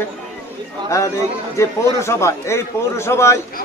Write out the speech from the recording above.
আর এই যে পৌরসভা, এই পৌরসভায়।